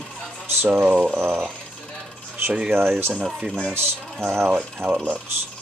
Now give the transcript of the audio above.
So show you guys in a few minutes how it looks.